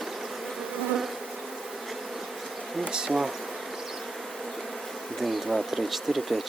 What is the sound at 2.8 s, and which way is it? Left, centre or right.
Speech, centre.